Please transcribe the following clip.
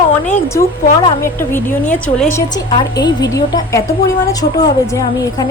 অনেক যুগ পর আমি একটা ভিডিও নিয়ে চলে এসেছি, আর এই ভিডিওটা এত পরিমাণে ছোট হবে যে আমি এখানে।